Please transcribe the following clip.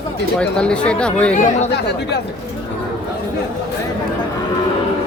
45-এ এটা হয়ে গেল।